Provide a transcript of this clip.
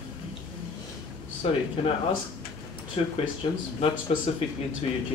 Sorry, can I ask two questions? Not specifically to you,